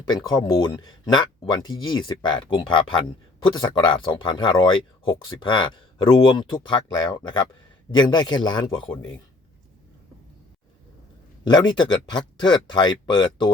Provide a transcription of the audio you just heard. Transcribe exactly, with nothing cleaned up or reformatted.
เป็นข้อมูลณวันที่ ยี่สิบแปด กุมภาพันธ์ พุทธศักราช สองพันห้าร้อยหกสิบห้า รวมทุกพรรคแล้วนะครับ ยังได้แค่ล้านกว่าคนเอง แล้วนี่ถ้าเกิดพรรคเทิดไทยเปิดตัว